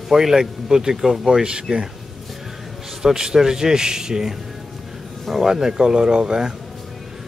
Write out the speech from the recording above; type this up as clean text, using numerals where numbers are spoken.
Po ile buty kowbojskie? 140. No ładne, kolorowe.